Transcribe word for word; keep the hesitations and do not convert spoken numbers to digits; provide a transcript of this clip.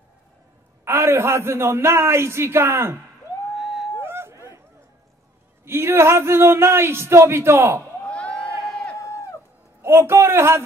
あるはずのない時間、いるはずのない人々、起こるはず。